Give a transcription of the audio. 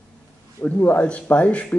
Und nur als Beispiel.